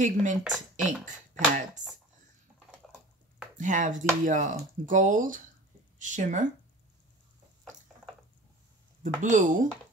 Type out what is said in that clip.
Pigment ink pads. Have the gold shimmer, the blue.